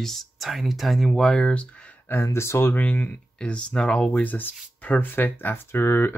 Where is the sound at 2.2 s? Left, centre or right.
Left.